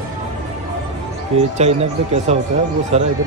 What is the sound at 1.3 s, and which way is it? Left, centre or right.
Speech, centre.